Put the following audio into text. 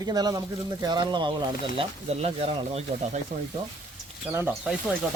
ഇരിക്കുന്നെല്ലാം നമുക്ക് ഇതിന്ന് കയറാനുള്ള മാവുകളാണ്. ഇതെല്ലാം കയറാനുള്ള. നോക്കിക്കോട്ടോ, സൈസ് നോക്കിക്കോ. ഇതെല്ലാം ഉണ്ടോ? സൈസ് നോക്കിക്കോട്ടോ.